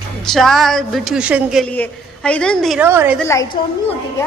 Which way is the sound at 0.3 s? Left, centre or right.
Centre.